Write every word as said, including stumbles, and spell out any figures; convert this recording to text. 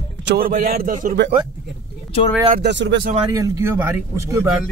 चोर बाजार दस रुपए, चोर बाजार दस रुपए सवारी हल्की हो भारी। उसके बाद।